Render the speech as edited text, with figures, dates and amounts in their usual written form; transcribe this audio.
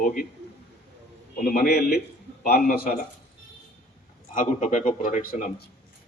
ಹೋಗಿ ಒಂದು ಮನೆಯಲ್ಲಿ ಪಾನ್ ಮಸಾಲ ಹಾಗೂ ಟೊಬ್ಯಾಕೊ ಪ್ರಾಡಕ್ಟ್ಸನ್ನು.